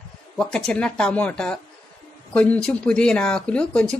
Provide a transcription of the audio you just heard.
ఒక చిన్న టమోటా, కొంచెం పుదీనా ఆకులు, కొంచెం.